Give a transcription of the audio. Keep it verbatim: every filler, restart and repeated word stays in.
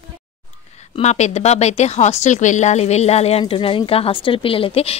మా పెద్ద బాబు అయితే హాస్టల్కి వెళ్ళాలి వెళ్ళాలి అంటున్నారు. ఇంకా హాస్టల్ పిల్లలైతే.